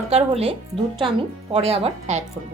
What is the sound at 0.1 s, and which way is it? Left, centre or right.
Speech, right.